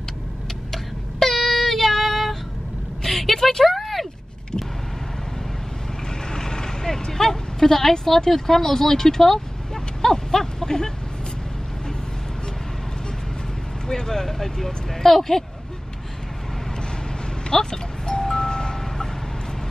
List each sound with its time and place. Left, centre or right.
1.2 s child singing: centre
3.0 s a sound: centre
6.3 s vehicle: centre
10.0 s a sound: centre
13.8 s speech: centre
17.5 s music: centre